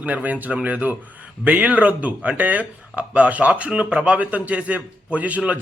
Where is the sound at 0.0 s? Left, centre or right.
Right.